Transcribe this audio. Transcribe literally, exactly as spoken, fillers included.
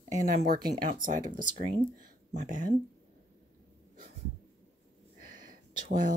And I'm working outside of the screen. My bad. twelve.